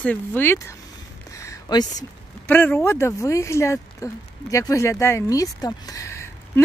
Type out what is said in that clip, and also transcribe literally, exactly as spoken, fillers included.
Цей вид, ось природа, вигляд, як виглядає місто.